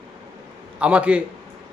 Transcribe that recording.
আমাকে।